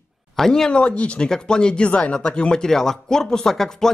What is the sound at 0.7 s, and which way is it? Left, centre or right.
Speech, left.